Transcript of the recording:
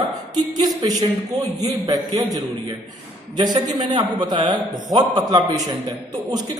कि किस पेशेंट को ये बैक केयर जरूरी है। जैसे कि मैंने आपको बताया, बहुत पतला पेशेंट है तो उसके